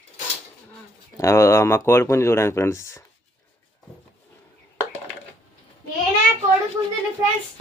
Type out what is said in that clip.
మా కోడి పుంజు చూడండి ఫ్రెండ్స్. నేనే కోడిపుంజుని ఫ్రెండ్స్.